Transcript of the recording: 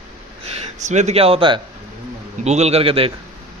Smith क्या होता है? गूगल करके देख।